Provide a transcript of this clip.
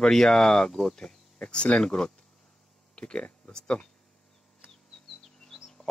बढ़िया ग्रोथ है, excellent growth, ठीक है दोस्तों।